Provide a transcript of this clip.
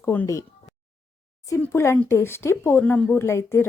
Simple and tasty పూర్ణం బూరెలు అయితే.